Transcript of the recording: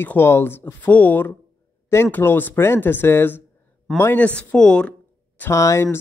Equals 4, then close parenthesis, minus 4 times.